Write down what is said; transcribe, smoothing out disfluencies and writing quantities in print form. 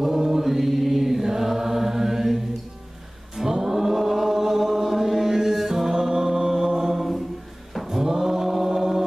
Holy night, all is calm, all.